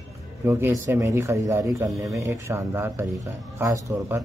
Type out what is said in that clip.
क्योंकि इससे मेरी ख़रीदारी करने में एक शानदार तरीका है, ख़ास तौर पर।